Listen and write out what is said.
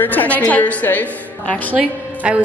Text me you're safe. Actually, I was.